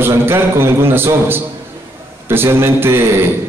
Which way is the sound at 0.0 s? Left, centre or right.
Right.